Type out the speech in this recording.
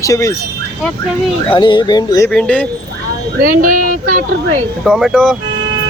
120. 120. आणि हे भेंडी? भेंडी 60 रुपये. टोमॅटो?